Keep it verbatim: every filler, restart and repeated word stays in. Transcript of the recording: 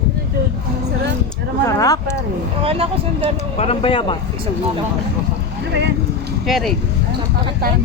Sarap. Sarap. Akala ko sandal. Parang bayabas. Isang ulam. Ano ba yan? Cherry. Parang.